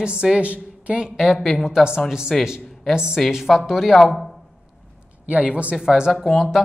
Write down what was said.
De 6. Quem é permutação de 6? É 6 fatorial. E aí você faz a conta.